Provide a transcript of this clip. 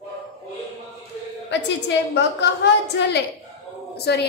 પછી છે બકહ જલે, સોરી.